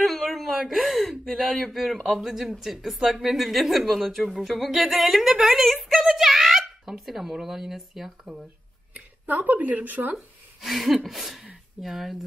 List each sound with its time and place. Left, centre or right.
0.0 s a sound: centre
0.7 s speech: centre
8.9 s speech: right
10.1 s speech: centre